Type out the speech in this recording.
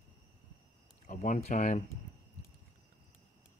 A one-time.